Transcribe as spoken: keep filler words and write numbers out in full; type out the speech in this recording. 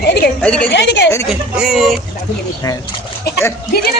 এদিকে। এদিকে, এদিকে, এদিকে, এ হ্যাঁ। ভিজিয়ে।